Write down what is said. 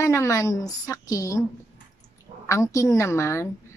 Naman sa king, ang king naman,